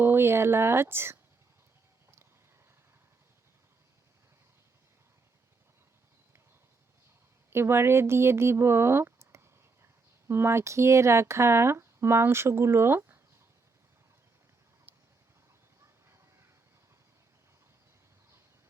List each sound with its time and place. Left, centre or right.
0.0 s speech: right
7.5 s speech: right